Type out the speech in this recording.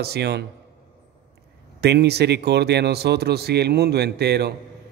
Ten misericordia de nosotros y del mundo entero.